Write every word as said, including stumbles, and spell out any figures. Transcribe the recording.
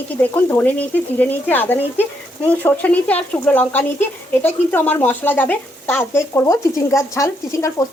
দেখুন, ধনে নিয়েছি, জিরে নিয়েছি, আদা নিয়েছি, সর্ষে নিয়েছি আর শুকনো লঙ্কা নিয়েছি। এটা কিন্তু আমার মশলা যাবে। তা আজকে করবো চিচিঙ্গার ঝাল। চিচিঙ্গার।